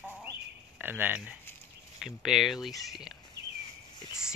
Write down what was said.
And then you can barely see him. It's